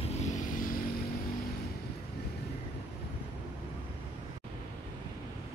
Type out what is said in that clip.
(no speech)